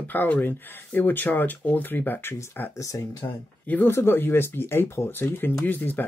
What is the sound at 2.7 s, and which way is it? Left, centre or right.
Speech, left.